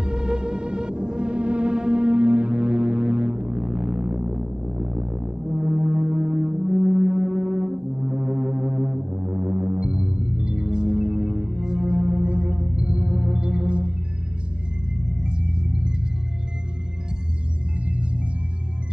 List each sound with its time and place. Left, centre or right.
0.0 s music: right
5.4 s brass instrument: centre
15.0 s music: right
17.8 s music: right